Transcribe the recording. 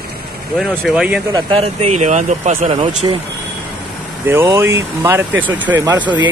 Bueno, se va yendo la tarde y le va dando paso a la noche de hoy, martes 8 de marzo, día.